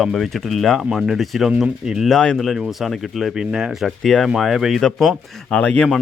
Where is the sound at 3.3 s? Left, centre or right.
Centre.